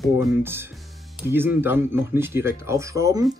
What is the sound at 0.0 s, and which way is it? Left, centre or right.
Speech, centre.